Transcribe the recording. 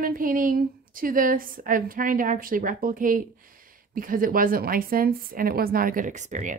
Painting to this. I'm trying to actually replicate because it wasn't licensed and it was not a good experience.